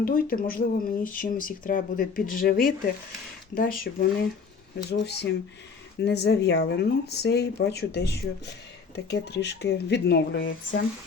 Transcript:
Можливо, мені чимось їх треба буде підживити, да, щоб вони зовсім не зав'яли. Ну, цей, бачу, дещо таке трішки відновлюється.